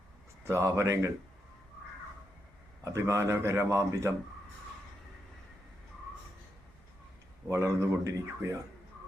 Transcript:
സ്ഥാപനങ്ങൾ അഭിമാനകരമാം വിധം വളർന്നുകൊണ്ടിരിക്കുകയാണ്.